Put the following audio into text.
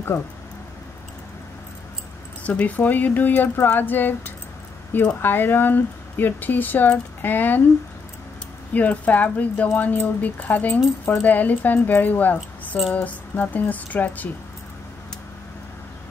So before you do your project, you iron your t-shirt and your fabric, the one you will be cutting for the elephant, very well, so nothing is stretchy.